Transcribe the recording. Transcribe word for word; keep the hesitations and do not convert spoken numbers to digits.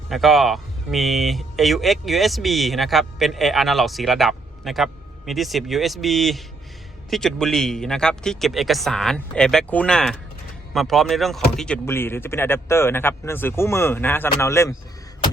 แล้วก็มี AUX USB นะครับ เป็น Air Analog สี่ระดับนะครับ มีที่ สิบ USB ที่จุดบุหรี่นะครับ ที่เก็บเอกสาร Airbag คู่หน้า มาพร้อมในเรื่องของที่จุดบุหรี่หรือจะเป็นอะแดปเตอร์นะครับหนังสือคู่มือนะฮะสำเนาเล่ม